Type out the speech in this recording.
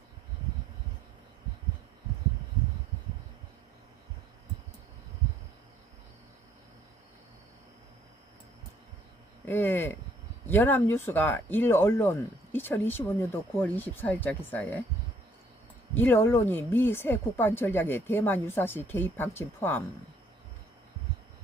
예, 연합뉴스가 일 언론 2025년도 9월 24일자 기사에 일 언론이 미 새 국방전략에 대만 유사시 개입 방침 포함.